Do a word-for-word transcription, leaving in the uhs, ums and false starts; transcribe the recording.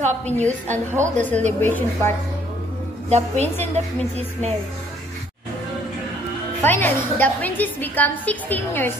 Happy news and hold a celebration party. The prince and the princess married. Finally, the princess becomes sixteen years.